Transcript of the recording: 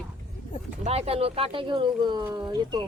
बायकांवर काटा घेऊन येतो.